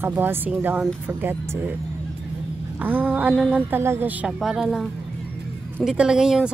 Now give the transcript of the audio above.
Kabossing, don't forget to, ano lang talaga siya, para lang, hindi talaga yung